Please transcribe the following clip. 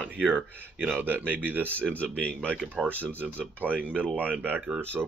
Here, you know, that maybe this ends up being Micah Parsons ends up playing middle linebacker or so.